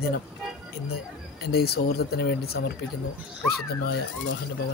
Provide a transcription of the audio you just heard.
ദിനം ഇന്ന് എന്റെ ഈ സൗഹൃദത്തിന് വേണ്ടി സമർപ്പിക്കുന്നു. പരിശുദ്ധമായ അള്ളാഹുവിന്റെ ഭവനം.